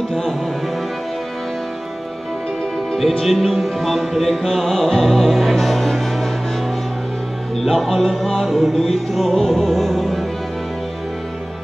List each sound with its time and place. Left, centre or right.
3.0 s music: centre
7.6 s music: centre